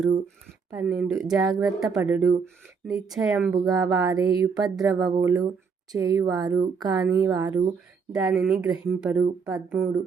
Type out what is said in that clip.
12. జాగ్రత్తపడుడు. నిశ్చయంబుగా వారే యుపద్రవములు చేయువారు, కాని వారు దానిని గ్రహింపరు. 13.